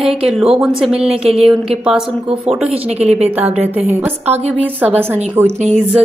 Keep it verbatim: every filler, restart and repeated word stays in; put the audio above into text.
है कि लोग उनसे मिलने के लिए, उनके पास उनको फोटो खींचने के लिए बेताब रहते हैं। बस आगे भी सबा सनी को इतनी इज्जत।